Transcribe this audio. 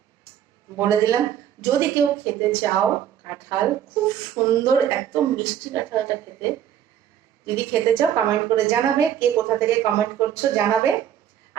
বলে দিলাম, যদি কেউ খেতে চাও কাঁঠাল, খুব সুন্দর এত মিষ্টি কাঁঠালটা খেতে, যদি খেতে চাও কমেন্ট করে জানাবে, কে কোথা থেকে কমেন্ট করছো জানাবে।